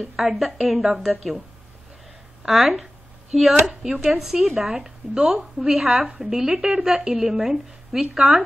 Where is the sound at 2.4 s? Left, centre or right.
Centre.